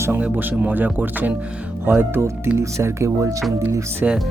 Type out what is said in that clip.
সঙ্গে বসে মজা করছেন, হয়তো দিলীপ স্যারকে বলছেন, দিলীপ স্যার।